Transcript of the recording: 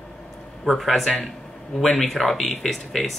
were present when we could all be face-to-face.